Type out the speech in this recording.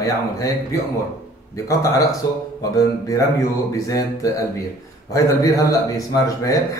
يعمل هيك بيأمر بقطع رأسه وبرميه بزيت البير. وهيدا البير هلا بسمار جبيل.